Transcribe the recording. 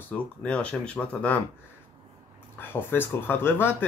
פסוק, נר השם נשמת אדם, חופש כל חד רבתי.